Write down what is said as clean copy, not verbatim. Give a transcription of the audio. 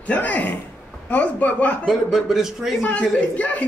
Dang. Oh, but why? But it's crazy because gay.